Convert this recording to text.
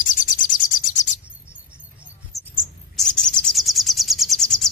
(no speech)